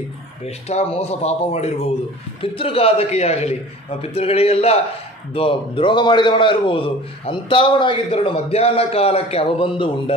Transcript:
ಎಷ್ಟ ಮೋಸ ಪಾಪ ಮಾಡಿರಬಹುದು, ಪಿತೃಘಾತಕಿಯಾಗಲಿ, ಪಿತೃಗಳಿಗೆಲ್ಲ ದ್ರೋಹ ಮಾಡಿದವನ ಇರಬಹುದು, ಅಂಥವನಾಗಿದ್ದರೂ ಮಧ್ಯಾಹ್ನ ಕಾಲಕ್ಕೆ ಅವ ಬಂದು ಉಂಡ.